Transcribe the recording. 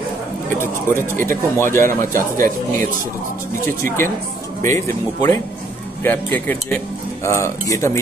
এটা খুব মজার, আমার চাচা যে নিয়েছে, সেটা নিচে চিকেন বেজ এবং উপরে ক্র্যাব কেকের যে ইয়েটা।